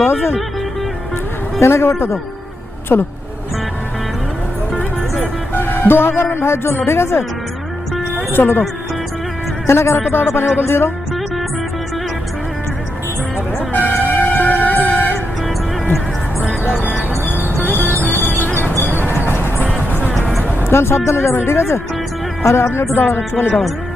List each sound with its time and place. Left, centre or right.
0.0 s speech: left
1.6 s speech: left
5.5 s music: left
6.3 s speech: left
8.3 s speech: left
9.6 s speech: left
13.3 s music: left
17.2 s music: left
20.7 s speech: left